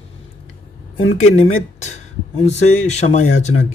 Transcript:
उनके निमित्त उनसे क्षमा याचना की।